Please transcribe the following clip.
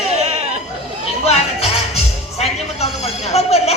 ಹಿಂಗೂ ಆಗತ್ತ? ಸಂಜೆ ಮುಂದೆ ತಂದು ಕೊಡ್ತೀನಿ. ಹೋಗ್ ಬರ್ಲೆ.